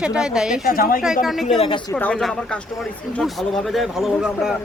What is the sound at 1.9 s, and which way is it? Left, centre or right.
Speech, left.